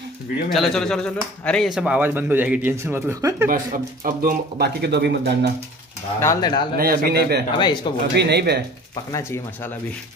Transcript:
Video में। चलो चलो चलो चलो, अरे ये सब आवाज बंद हो जाएगी, टेंशन मत लो। बस अब दो, बाकी के दो भी मत डालना। डाल दे डाल दे। नहीं अभी नहीं बे, अबे इसको अभी नहीं बे, पकना चाहिए मसाला भी।